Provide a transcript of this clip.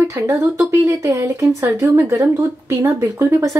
ठंडा दूध तो पी लेते हैं, लेकिन सर्दियों में गर्म दूध पीना बिल्कुल भी पसंद।